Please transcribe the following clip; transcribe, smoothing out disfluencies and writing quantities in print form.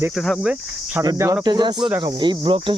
দেখতে থাকবে, সাঁতার দিয়ে আমরা পুরো দেখাবো। এই ব্লগটা।